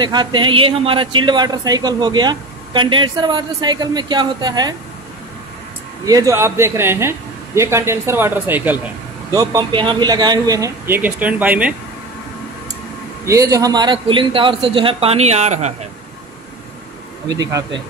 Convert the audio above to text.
दिखाते हैं। ये हमारा chilled water cycle हो गया। Condenser water cycle में क्या होता है, ये जो आप देख रहे हैं ये condenser water cycle है। दो पंप यहाँ भी लगाए हुए हैं, एक स्टैंड बाई में। ये जो हमारा कूलिंग टावर से जो है पानी आ रहा है, अभी दिखाते हैं।